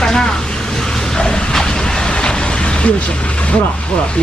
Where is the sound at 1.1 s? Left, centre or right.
Centre.